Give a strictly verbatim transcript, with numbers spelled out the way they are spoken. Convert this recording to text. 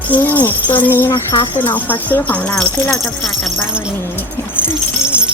นี่ตัวนี้นะคะคือน้องฟอสซิลของเราที่เราจะพากลับบ้านวันนี้